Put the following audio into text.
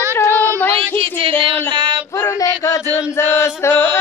मै खिची ल्याउला पुर्णेको जुन जस्तो।